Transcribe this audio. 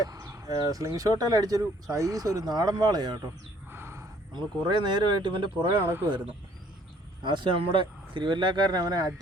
Sling ഷോട്ടിൽ അടിച്ചൊരു size ഒരു നാടൻ വാളയാണ് കേട്ടോ. നമ്മൾ കുറേ നേരമായിട്ട് ഇവന്റെ പുറകെ നടക്കുമായിരുന്നു. ലാസ്റ്റ് നമ്മുടെ തിരുവല്ലക്കാരൻ അവനെ.